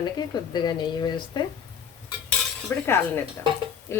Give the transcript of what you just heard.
మనకి కొద్దిగా నెయ్యి వేస్తే ఇప్పుడు కాలనిద్దాం.